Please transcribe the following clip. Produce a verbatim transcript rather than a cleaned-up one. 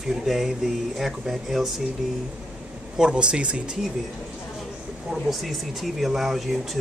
You today the Acrobat L C D portable C C T V. The portable C C T V allows you to